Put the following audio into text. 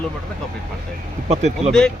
Kilometre complete ಮಾಡ್ತಾ ಇದ್ದೀವಿ. ಒಂದೇ. 25 ಕಿಲೋಮೀಟರ್.